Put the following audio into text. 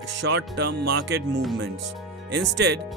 short-term market movements. Instead,